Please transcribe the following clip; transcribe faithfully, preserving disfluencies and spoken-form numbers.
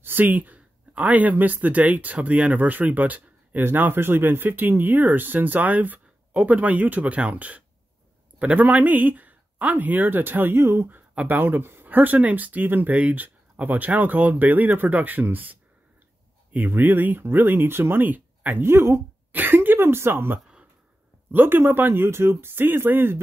See, I have missed the date of the anniversary, but it has now officially been fifteen years since I've opened my YouTube account. But never mind me, I'm here to tell you about a person named Stephen Page of a channel called Bailina Productions. He really, really needs some money, and you can give him some. Look him up on YouTube, see his latest